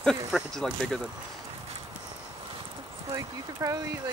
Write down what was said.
Branch is like bigger than. It's like you could probably eat like.